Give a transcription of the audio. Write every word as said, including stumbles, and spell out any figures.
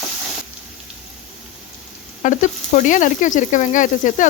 அடுத்து பொடியாக நறுக்கி வச்சுருக்க வெங்காயத்தை சேர்த்து.